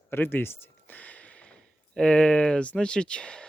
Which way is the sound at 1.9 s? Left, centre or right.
Centre.